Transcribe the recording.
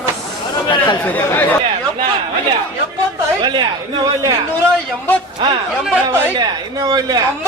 75, 280, 85.